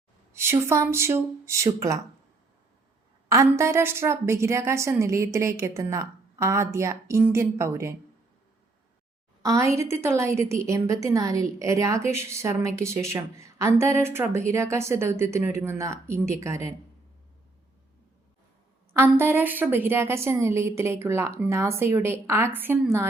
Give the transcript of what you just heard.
ശുഭാംശു ശുക്ല. അന്താരാഷ്ട്ര ബഹിരാകാശ നിലയത്തിലേക്കെത്തുന്ന ആദ്യ ഇന്ത്യൻ പൗരൻ. 1984-ൽ രാകേഷ് ശർമ്മയ്ക്ക് ശേഷം അന്താരാഷ്ട്ര ബഹിരാകാശ ദൗത്യത്തിനൊരുങ്ങുന്ന ഇന്ത്യക്കാരൻ. അന്താരാഷ്ട്ര ബഹിരാകാശ നിലയത്തിലേക്കുള്ള നാസയുടെ ആക്സിയം 4.